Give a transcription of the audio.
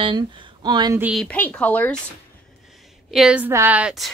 On the paint colors is that